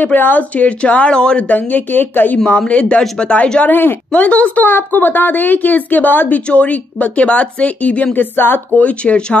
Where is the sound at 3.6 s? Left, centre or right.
Left.